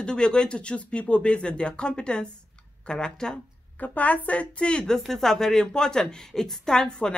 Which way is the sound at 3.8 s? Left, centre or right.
Left.